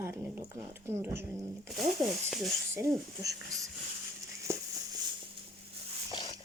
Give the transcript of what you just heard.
Гарний блокнот. Ну, дуже він мені подобається, дуже сильно, дуже красивий.